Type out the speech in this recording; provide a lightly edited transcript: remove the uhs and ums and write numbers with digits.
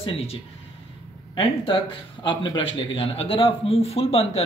से नीचे एंड तक आपने ब्रश लेके जाना। अगर आप मुंह फुल बंद कर।